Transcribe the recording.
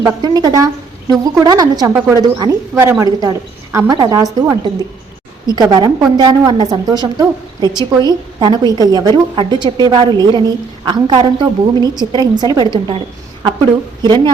భక్తుణ్ణి కదా, నువ్వు కూడా నన్ను చంపకూడదు అని వరం అడుగుతాడు. అమ్మ తదాస్తు అంటుంది. ఇక వరం పొందాను అన్న సంతోషంతో రెచ్చిపోయి తనకు ఇక ఎవరూ అడ్డు చెప్పేవారు లేరని అహంకారంతో భూమిని చిత్రహింసలు పెడుతుంటాడు. అప్పుడు.